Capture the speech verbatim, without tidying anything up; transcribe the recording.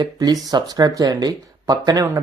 Please subscribe చేయండి. పక్కనే ఉన్న.